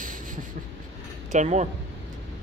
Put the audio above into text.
10 more.